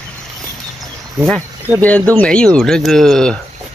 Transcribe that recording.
你看这边都没有这个。